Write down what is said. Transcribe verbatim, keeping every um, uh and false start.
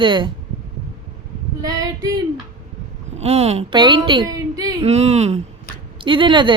லைட்டின். ம், painting. Painting. ம், இது என்னது?